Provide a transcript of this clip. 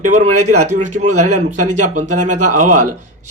September महिन्यातील अतिवृष्टीमुळे झालेल्या नुकसानीच्या पंचनाम्याचा अहवाल.